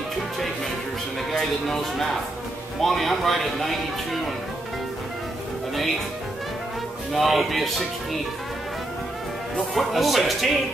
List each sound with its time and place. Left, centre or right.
1.3 s speech: centre
7.1 s speech: centre
9.8 s speech: centre